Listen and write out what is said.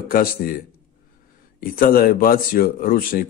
Kasnije. I tada je bacio ručni.